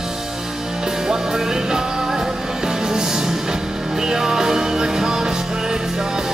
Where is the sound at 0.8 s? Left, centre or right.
Centre.